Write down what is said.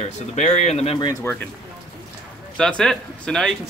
So the barrier and the membrane's working. So that's it. So now you can